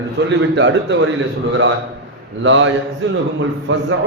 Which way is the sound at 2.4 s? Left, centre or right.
Right.